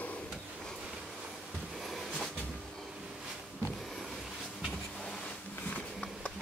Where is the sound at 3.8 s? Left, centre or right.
Centre.